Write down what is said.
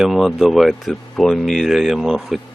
Давайте поміряємо хоч.